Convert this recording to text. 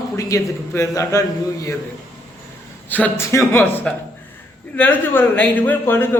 பிடிங்கிறதுக்கு பேர் தாண்டா new year. சத்தியமா சார், நினச்சி பாருங்க. நைட்டு போய் படுக்க.